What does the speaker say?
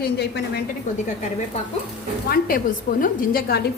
Change అయిపోయిన వెంటనే కొద్దిగా కరివేపాకు, 1 table spoon ginger garlic.